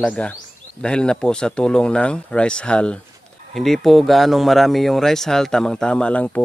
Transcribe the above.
Dahil na po sa tulong ng rice hull. Hindi po gaanong marami yung rice hull, tamang-tama lang po.